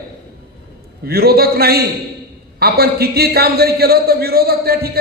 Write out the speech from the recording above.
विरोधक नाही. आपण किती काम जरी केलं तर विरोधक त्या ठिकाणी.